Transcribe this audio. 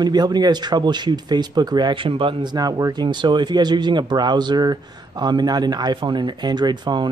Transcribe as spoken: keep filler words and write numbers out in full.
I'm gonna be helping you guys troubleshoot Facebook reaction buttons not working. So if you guys are using a browser um, and not an iPhone and Android phone,